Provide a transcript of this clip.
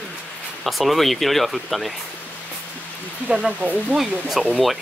あ、その分雪の量は降ったね。雪がなんか重いよね。そう、重い。